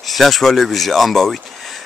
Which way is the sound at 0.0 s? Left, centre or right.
Centre.